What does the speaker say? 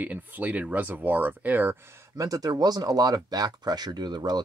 Inflated reservoir of air meant that there wasn't a lot of back pressure due to the relative